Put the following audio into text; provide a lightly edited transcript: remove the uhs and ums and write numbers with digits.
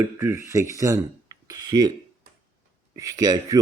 480 kişi şikayetçi.